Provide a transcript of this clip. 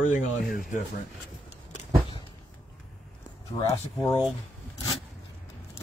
Everything on here is different. Jurassic World.